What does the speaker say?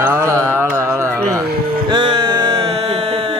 அவ்வளோ அவ்வளோ அவ்வளோ அவ்வளோ.